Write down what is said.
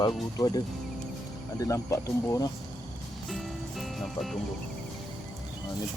Baru tu ada nampak tumbuh lah. Nampak tumbuh. Ha, ni.